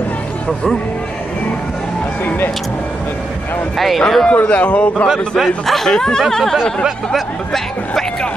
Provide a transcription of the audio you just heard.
I seen that. Hey, I recorded that whole conversation. Back.